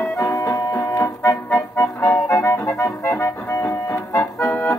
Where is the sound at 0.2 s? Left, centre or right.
Left.